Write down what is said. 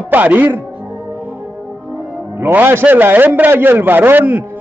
Parir. Lo hace la hembra y el varón.